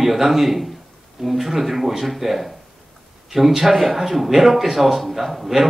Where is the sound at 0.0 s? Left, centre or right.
Centre.